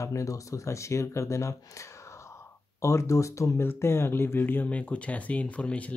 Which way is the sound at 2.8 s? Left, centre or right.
Left.